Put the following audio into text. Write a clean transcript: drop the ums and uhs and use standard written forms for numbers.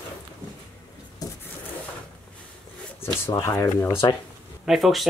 So it's a lot higher than the other side. Right folks,